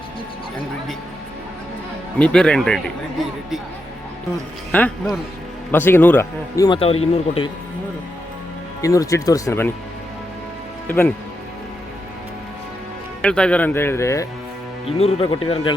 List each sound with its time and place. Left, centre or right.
2.1 s speech: centre
4.7 s speech: centre
6.7 s speech: left
8.8 s speech: centre
10.8 s speech: centre
13.2 s speech: centre
14.8 s speech: left